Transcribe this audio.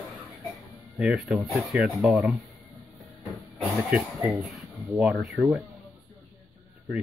The airstone sits here at the bottom, and it just pulls water through it. It's pretty